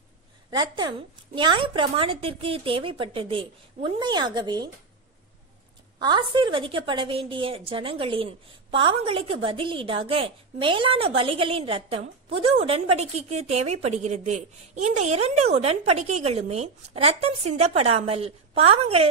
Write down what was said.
ரத்தம் நியாய பிரமாணத்திற்கு தேவைப்பட்டது. உண்மையாகவே ஆசீர்வதிக்கப்பட வேண்டிய ஜனங்களின் பாவங்களுக்கு பதிலீடாக மேலான பலிகளின் ரத்தம் புது உடன்படிக்கைக்கு தேவைப்படுகிறது. இந்த இரண்டு உடன்படிக்கைகளுமே ரத்தம் சிந்தப்படாமல் பாவங்கள்